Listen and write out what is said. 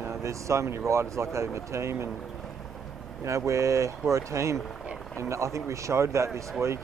There's so many riders like that in the team, and we're a team, and I think we showed that this week.